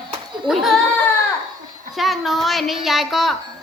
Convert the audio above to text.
อุ้ย ช่างน้อยนี่ยายก็